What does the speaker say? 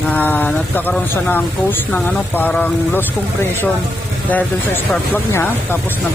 Nagkakaroon siya ng cause ng ano, parang loose compression dahil dun sa spark plug niya, tapos.